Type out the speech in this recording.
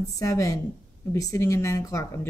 7. You'll be sitting at 9 o'clock. I'm